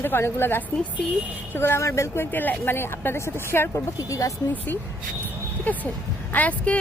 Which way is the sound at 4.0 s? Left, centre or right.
Left.